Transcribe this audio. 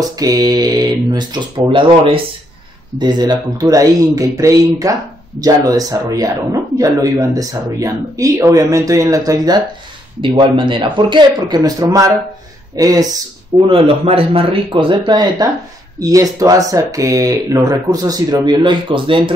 Que nuestros pobladores desde la cultura inca y pre-inca ya lo desarrollaron, ¿no? Ya lo iban desarrollando. Y obviamente hoy en la actualidad de igual manera. ¿Por qué? Porque nuestro mar es uno de los mares más ricos del planeta y esto hace que los recursos hidrobiológicos dentro